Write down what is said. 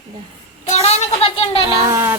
തൊടാനൊക്കെ പറ്റുണ്ടല്ലോ.